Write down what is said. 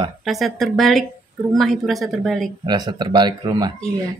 Rasa terbalik rumah itu, rasa terbalik. Rasa terbalik rumah. Iya.